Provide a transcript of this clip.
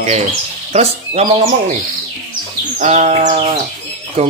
Oke. Terus ngomong-ngomong nih,